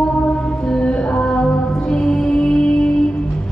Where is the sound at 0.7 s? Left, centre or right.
Left.